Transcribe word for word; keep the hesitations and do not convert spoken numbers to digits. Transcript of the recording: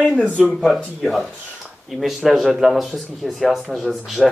Sympathie hat. I myślę, że dla nas wszystkich jest jasne, że z grzechem